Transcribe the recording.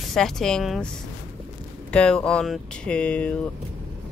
Settings, go on to.